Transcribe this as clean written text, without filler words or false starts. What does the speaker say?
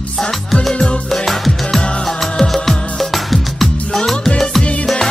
සත්වල ලෝකයක් කළා. ලෝකය සිහිනයක්.